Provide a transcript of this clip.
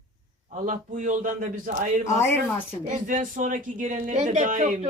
Allah bu yoldan da bizi ayırmasın. Ayırmasın. Bizden sonraki gelenleri de Ben de çok daim.